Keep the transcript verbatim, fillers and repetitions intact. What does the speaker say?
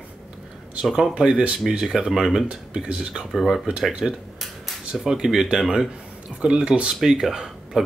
So I can't play this music at the moment because it's copyright protected. So if I give you a demo, I've got a little speaker plugged.